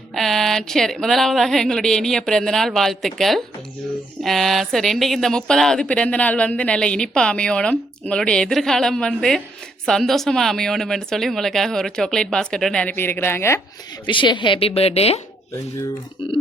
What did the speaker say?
சரி, முதலாவதாக எங்களுடைய இனிய பிறந்தநாள் வாழ்த்துக்கள். சரி, இன்றைக்கு இந்த 30வது பிறந்தநாள் வந்து நல்ல இனிப்பாக அமையணும், உங்களுடைய எதிர்காலம் வந்து சந்தோஷமாக அமையணும் என்று சொல்லி உங்களுக்காக ஒரு சாக்லேட் பாஸ்கெட் ஒன்று அனுப்பியிருக்கிறாங்க. Wish happy birthday. Thank you.